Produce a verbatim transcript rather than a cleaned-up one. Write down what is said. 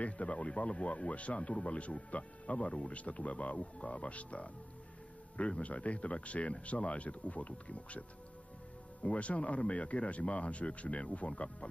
Tehtävä oli valvoa U S A:n turvallisuutta avaruudesta tulevaa uhkaa vastaan. Ryhmä sai tehtäväkseen salaiset U F O-tutkimukset. U S A:n armeija keräsi maahan syöksyneen U F On kappaleita.